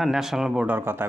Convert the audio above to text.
National বৰ্ডৰ কথা।